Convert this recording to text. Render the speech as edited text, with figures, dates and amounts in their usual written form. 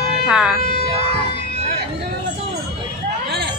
हाँ।